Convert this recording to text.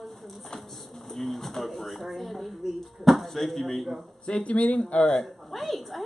Union smoke break. Sorry, I have to leave 'cause I really have to Safety meeting. go. Safety meeting? All right. Wait, I